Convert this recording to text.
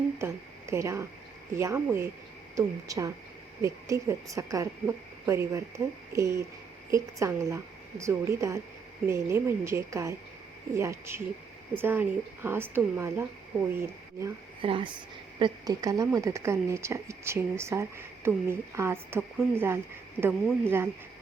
चिंतन करा. यामुळे तुमच्या व्यक्तिगत सकारात्मक परिवर्तन येईल. एक चांगला जोडीदार मिळणे म्हणजे काय याची जाणीव आज तुम्हाला होईल. कन्या रास, प्रत्येकाला मदत करण्याच्या इच्छेनुसार तुम्ही आज थकून जाल, दमून जाल.